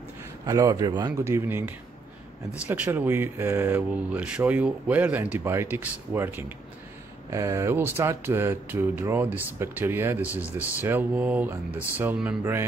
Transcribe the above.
Hello everyone, good evening. In this lecture we will show you where the antibiotics working. We will start to draw this bacteria. This is the cell wall and the cell membrane.